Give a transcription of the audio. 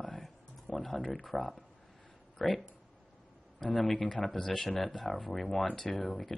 By 100 crop. Great. And then we can kind of position it however we want to. We could